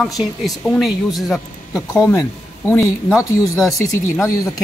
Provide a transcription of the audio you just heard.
Function is only uses the common, only not use the CCD, not use the.